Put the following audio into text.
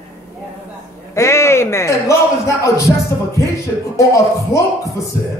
Amen. And love is not a justification or a cloak for sin.